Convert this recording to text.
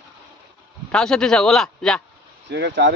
ଥାଉ ସେଠି, ଓଲା ଯା।